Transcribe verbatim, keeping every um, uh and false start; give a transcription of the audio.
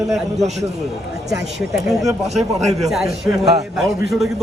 আর দুশো, আর চারশো টাকা। ওকে বাসায় পাঠাই দে। চারশো। আমার বিষয়টা কিন্তু।